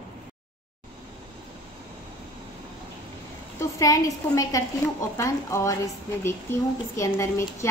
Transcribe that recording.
तो फ्रेंड, इसको मैं करती हूँ ओपन और इसमें देखती हूँ कि इसके अंदर में क्या।